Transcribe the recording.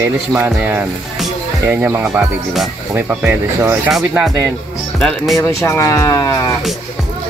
Papeles man, ayan. Ayan yung mga papi, di ba? Kung may papeles. So, ikakabit natin. Dahil mayroon siyang